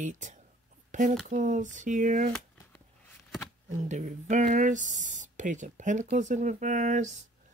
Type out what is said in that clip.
Eight of Pentacles here in the reverse. Page of Pentacles in reverse.